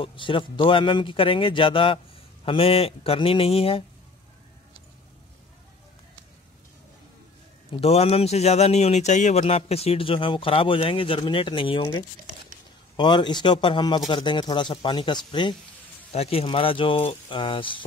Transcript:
सिर्फ 2 mm की करेंगे, ज़्यादा हमें करनी नहीं है। 2 mm से ज़्यादा नहीं होनी चाहिए, वरना आपके सीड जो है वो ख़राब हो जाएंगे, जर्मिनेट नहीं होंगे। और इसके ऊपर हम अब कर देंगे थोड़ा सा पानी का स्प्रे, ताकि हमारा जो